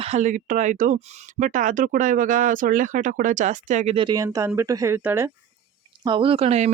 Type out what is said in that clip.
ಅಲ್ಲಿಗೆ ಇಟ್ಟರಾಯಿತು. ಬಟ್ ಆದರೂ ಕೂಡ ಇವಾಗ ಸೊಳ್ಳೆ ಕಾಟ ಕೂಡ ಜಾಸ್ತಿ ಆಗಿದೆ ರೀ ಅಂತ ಅಂದ್ಬಿಟ್ಟು ಹೇಳ್ತಾಳೆ. ಹೌದು ಕಣೆ.